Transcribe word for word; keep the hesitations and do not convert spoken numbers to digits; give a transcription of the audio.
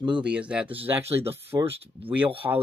Movie is that this is actually the first real Hollywood.